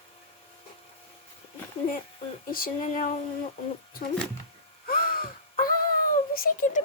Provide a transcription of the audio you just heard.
İçinde ne olduğunu unuttum. Aa, bu şekilde.